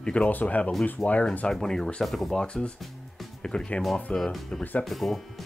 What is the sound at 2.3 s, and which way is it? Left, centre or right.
Speech, centre.